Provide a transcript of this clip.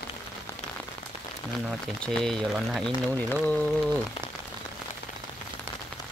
Nó chỉ chơi giờ nó nãy nú đi luôn.